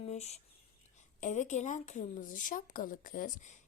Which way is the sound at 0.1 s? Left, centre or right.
Left.